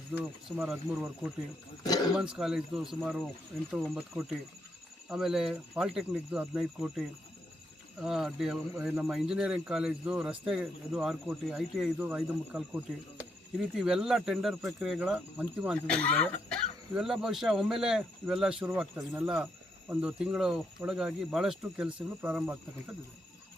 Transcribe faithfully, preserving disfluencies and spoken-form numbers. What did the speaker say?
ಇದು ಸುಮಾರು ಹದಿಮೂರುವರೆ ಕೋಟಿ, ವುಮನ್ಸ್ ಕಾಲೇಜ್ದು ಸುಮಾರು ಎಂಟು ಒಂಬತ್ತು ಕೋಟಿ, ಆಮೇಲೆ ಪಾಲಿಟೆಕ್ನಿಕ್ದು ಹದಿನೈದು ಕೋಟಿ, ಆ, ಡಿ ನಮ್ಮ ಇಂಜಿನಿಯರಿಂಗ್ ಕಾಲೇಜ್ದು ರಸ್ತೆ ಇದು ಆರು ಕೋಟಿ, I T ಐದು ಐದು ಮುಕ್ಕಾಲು ಕೋಟಿ. ಈ ರೀತಿ ಇವೆಲ್ಲ ಟೆಂಡರ್ ಪ್ರಕ್ರಿಯೆಗಳ ಅಂತಿಮ ಹಂತದಲ್ಲಿದ್ದಾವೆ. ಇವೆಲ್ಲ ಬಹುಶಃ ಒಮ್ಮೆಲೆ ಇವೆಲ್ಲ ಶುರುವಾಗ್ತವೆ. ಇನ್ನೆಲ್ಲ ಒಂದು ತಿಂಗಳು ಒಳಗಾಗಿ ಭಾಳಷ್ಟು ಕೆಲಸಗಳು ಪ್ರಾರಂಭ ಆಗ್ತಕ್ಕಂಥದ್ದಿದೆ.